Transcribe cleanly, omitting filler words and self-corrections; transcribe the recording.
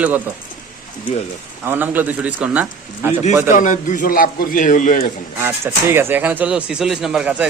কত? 2000। আমার নামগুলো 200 ডিসকাউন্ট না? আচ্ছা, ডিসকাউন্ট 200 লাভ করছি, এই হলো গেছে। আচ্ছা ঠিক আছে, এখানে চলে যাও 46 নাম্বার কাছে।